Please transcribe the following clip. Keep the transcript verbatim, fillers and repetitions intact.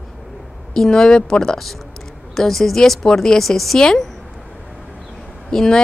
y nueve por dos. Entonces diez por diez es cien y nueve.